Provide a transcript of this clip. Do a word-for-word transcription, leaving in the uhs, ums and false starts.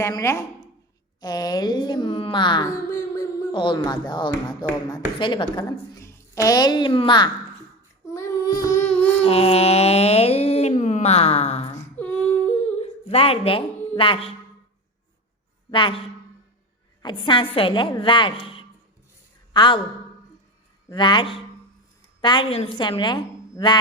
Emre? Elma. Olmadı, olmadı, olmadı. Söyle bakalım. Elma. Elma. Ver de, ver. Ver. Hadi sen söyle. Ver. Al. Ver. Ver Yunus Emre. Ver.